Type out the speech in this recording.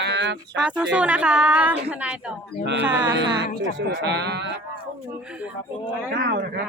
ป้าสู้ๆนะคะ ทนายต่อ ค่ะค่ะ สู้ๆครับ 9นะครับ